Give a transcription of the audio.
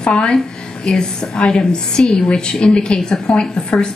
5 is item C, which indicates appoint the first